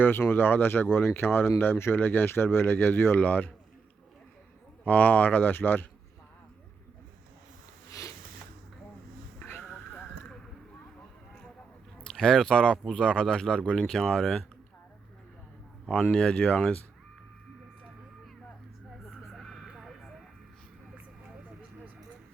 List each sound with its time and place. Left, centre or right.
0.0 s speech: left
3.2 s speech: left
4.8 s speech: left
7.9 s a sound: left
12.0 s speech: centre
16.1 s speech: centre
19.3 s vehicle: centre